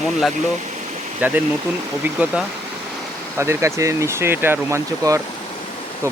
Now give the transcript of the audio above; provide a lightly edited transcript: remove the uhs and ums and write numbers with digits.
কেমন লাগলো? যাদের নতুন অভিজ্ঞতা তাদের কাছে নিশ্চয়ই এটা রোমাঞ্চকর। তো।